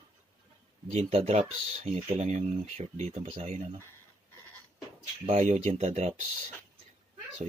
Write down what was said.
Genta Drops. Ito lang yung short dito basahin, ano. Bio Genta Drops. So